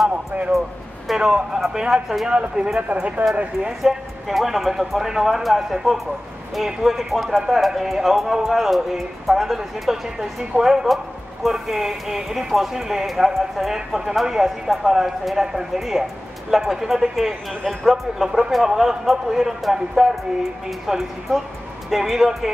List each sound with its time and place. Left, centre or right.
1.0 s speech: centre
2.9 s speech: right
3.8 s speech: centre